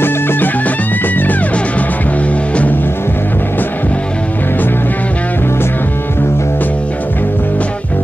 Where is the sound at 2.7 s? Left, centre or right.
Left.